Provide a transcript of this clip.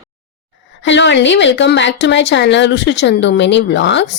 Hello అండి, welcome back to my channel Rushi Chandu mini vlogs.